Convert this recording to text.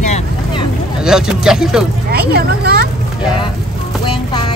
Nè. Rớt xuống cháy luôn. Để vô nó rớt. Dạ. Quen tay.